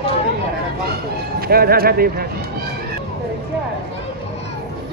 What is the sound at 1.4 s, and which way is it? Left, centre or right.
Speech, right.